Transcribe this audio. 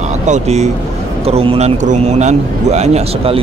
Atau di kerumunan-kerumunan banyak sekali.